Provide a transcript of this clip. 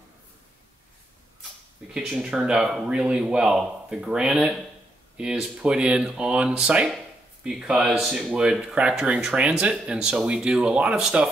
The kitchen turned out really well. The granite is put in on site because it would crack during transit, and so we do a lot of stuff.